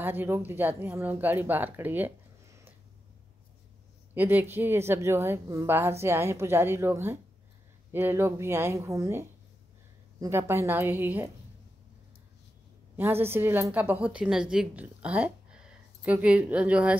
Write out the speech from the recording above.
बाहर ही रोक दी जाती है। हम लोग गाड़ी बाहर खड़ी है। ये देखिए, ये सब जो है बाहर से आए हैं, पुजारी लोग हैं, ये लोग भी आए हैं घूमने। इनका पहनावा यही है। यहाँ से श्रीलंका बहुत ही नज़दीक है, क्योंकि जो है।